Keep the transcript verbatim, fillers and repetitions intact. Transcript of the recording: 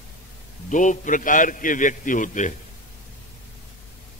दो प्रकार के व्यक्ति होते हैं।